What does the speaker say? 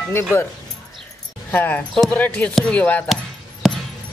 निबर. हा, खोबरं ठेचून घेऊ आता.